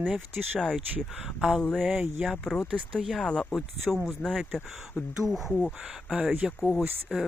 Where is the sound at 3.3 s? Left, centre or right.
Left.